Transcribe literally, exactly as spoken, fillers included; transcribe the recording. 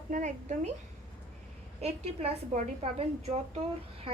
আপনারা একদমই eighty plus body পাবেন। যত।